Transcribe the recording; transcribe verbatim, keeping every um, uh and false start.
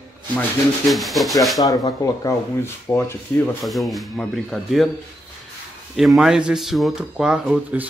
Imagino que o proprietário vai colocar algum spot aqui, vai fazer uma brincadeira. E mais esse outro quarto, esse